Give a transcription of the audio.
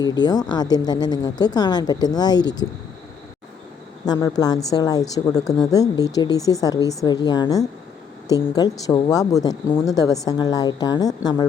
Video ആദ്യം തന്നെ നിങ്ങൾക്ക് കാണാൻ പറ്റുന്നതായിരിക്കും. നമ്മൾ പ്ലാന്റ്സുകൾ അയച്ചു കൊടുക്കുന്നത് DTDC service വഴിയാണ്. തിങ്കൾ, ചൊവ്വ, ബുധൻ 3 ദിവസങ്ങളിലായിട്ടാണ് നമ്മൾ.